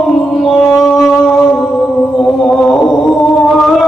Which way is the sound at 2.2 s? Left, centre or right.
Centre.